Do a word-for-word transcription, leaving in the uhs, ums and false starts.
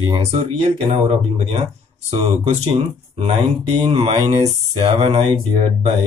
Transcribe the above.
So ரியலுக்கு என்ன வரும் அப்படின்னு பார்த்தீங்கன்னா, so question nineteen minus seven i divide by.